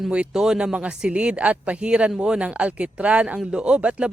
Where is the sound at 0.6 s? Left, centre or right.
Right.